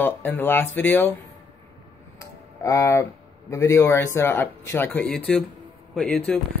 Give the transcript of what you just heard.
In the last video, the video where I said should I quit YouTube? Quit YouTube.